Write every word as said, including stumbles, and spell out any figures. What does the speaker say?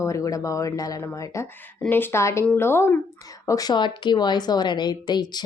Over కూడా బాగుండాలన్నమాట. నేను స్టార్టింగ్లో ఒక షార్ట్కి వాయిస్ ఓవర్ అని అయితే ఇచ్చాను.